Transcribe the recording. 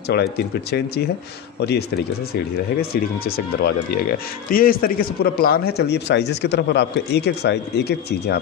चौड़ाई 3 फीट 6 इंची है और ये इस तरीके से सीढ़ी रहेगा। सीढ़ी के नीचे से एक दरवाज़ा दिया गया है। तो ये इस तरीके से पूरा प्लान है। चलिए अब साइजेस की तरफ और आपके एक एक साइज एक एक चीज़ें।